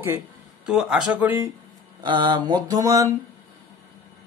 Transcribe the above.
ওকে, তো আশা করি মধ্যমান।